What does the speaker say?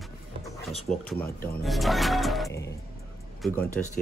Just walk to McDonald's and we're gonna test it.